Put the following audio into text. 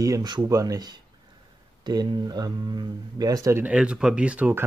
Im Schuber nicht. Den, wie heißt der, den El Super Beasto.